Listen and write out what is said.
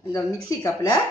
இந்த மிக்சி கப்பில்.